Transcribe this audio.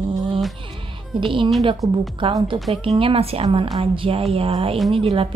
Jadi ini udah aku buka, untuk packingnya masih aman aja ya. Ini dilapis.